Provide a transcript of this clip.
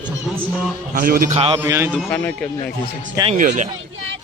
આ બધી ખાવા પીવાની દુકાનો કેમ નાખી છે? ક્યાં ગયો ત્યાં?